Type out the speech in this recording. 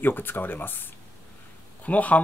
よく使われます。このハン